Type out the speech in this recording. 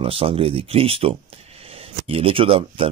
La sangre de Cristo. Y el hecho